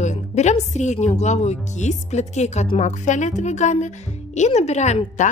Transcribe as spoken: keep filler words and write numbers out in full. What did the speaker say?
Берем среднюю угловую кисть, Split Cake от MAC в фиолетовой гамме и набираем так,